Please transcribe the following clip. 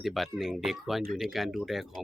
ฏิบัติหนึ่งเด็กควรอยู่ในการดูแลของ